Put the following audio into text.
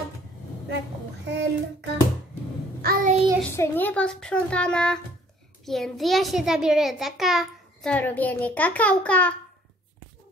Na kuchenka, ale jeszcze nie posprzątana, więc ja się zabiorę za robienie kakałka.